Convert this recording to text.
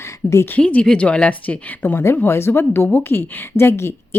দেখেই জিভে জল আসছে। তোমাদের ভয়েস ওভার দেবো কি? যাক।